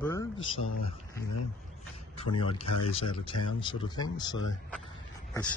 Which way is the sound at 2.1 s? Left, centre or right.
Centre.